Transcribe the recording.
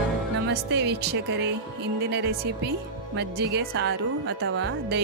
ನಮಸ್ತೆ ವೀಕ್ಷಕರೇ, ಇಂದಿನ ರೆಸಿಪಿ ಮಜ್ಜಿಗೆ ಸಾರು ಅಥವಾ.